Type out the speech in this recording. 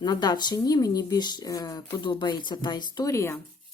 На да чи ні, мені більш подобається та історія.